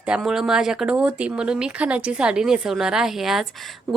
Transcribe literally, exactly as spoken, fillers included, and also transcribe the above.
त्यामुळं माझ्याकडं होती म्हणून मी खणाची साडी नेसवणार आहे आज.